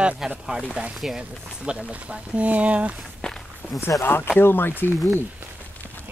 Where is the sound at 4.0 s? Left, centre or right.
Left.